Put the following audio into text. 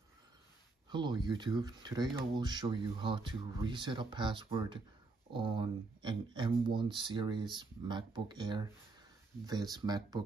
Hello YouTube, today I will show you how to reset a password on an M1 series MacBook Air. This MacBook